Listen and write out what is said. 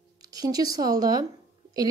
İkinci sualda.